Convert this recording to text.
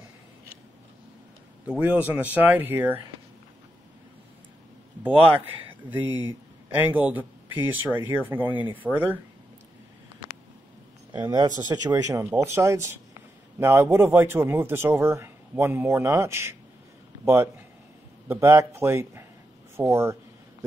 The wheels on the side here block the angled piece right here from going any further. And that's the situation on both sides. Now I would have liked to have moved this over one more notch, but the back plate for the